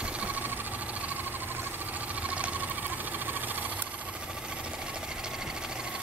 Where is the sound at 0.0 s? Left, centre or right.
Centre.